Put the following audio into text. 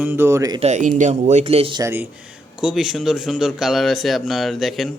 সুন্দর, এটা Indian weightless sari, খুবই সুন্দর সুন্দর কালার আছে আপনার দেখেন।